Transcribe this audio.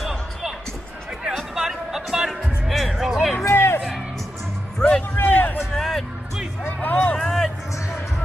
Right there, up the body, up the body. There, right there. Bridge, up on your head. Squeeze. Up on your head.